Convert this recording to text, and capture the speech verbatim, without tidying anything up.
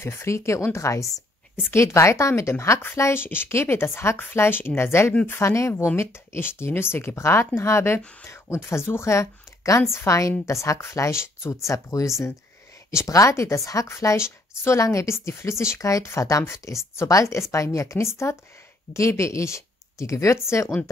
Für Freekeh und Reis. Es geht weiter mit dem Hackfleisch. Ich gebe das Hackfleisch in derselben Pfanne, womit ich die Nüsse gebraten habe, und versuche ganz fein das Hackfleisch zu zerbröseln. Ich brate das Hackfleisch so lange, bis die Flüssigkeit verdampft ist. Sobald es bei mir knistert, gebe ich die Gewürze und